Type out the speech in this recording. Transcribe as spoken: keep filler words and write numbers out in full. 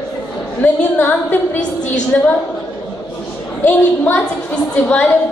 Номинанты престижного Энигматик фестиваля.